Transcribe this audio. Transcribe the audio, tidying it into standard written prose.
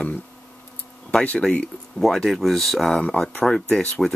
Basically, what I did was I probed this with